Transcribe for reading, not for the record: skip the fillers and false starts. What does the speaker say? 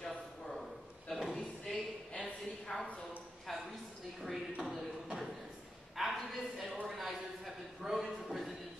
Just world. The police state and city council have recently created political prisoners. Activists and organizers have been thrown into prison in